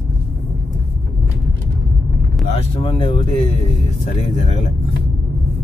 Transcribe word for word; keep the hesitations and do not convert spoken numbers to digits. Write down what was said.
Last Monday ఒకటి సరిగా జరగలే.